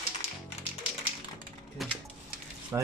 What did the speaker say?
Okay.